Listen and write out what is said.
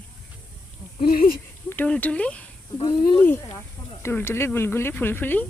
Tultuli গুলগুলি, Tultuli গুলগুলি Phulphuli.